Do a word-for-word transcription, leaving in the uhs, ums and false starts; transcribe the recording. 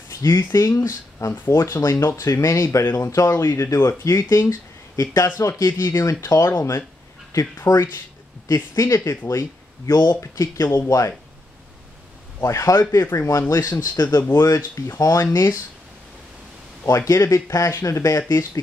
Few things, unfortunately not too many, but it'll entitle you to do a few things. It does not give you the entitlement to preach definitively your particular way. I hope everyone listens to the words behind this. I get a bit passionate about this.